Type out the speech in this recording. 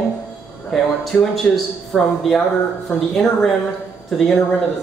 Okay, I want 2 inches from the inner rim to the inner rim of the